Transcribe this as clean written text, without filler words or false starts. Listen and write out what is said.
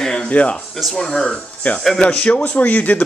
Yeah. This one hurt. Yeah. And now show us where you did the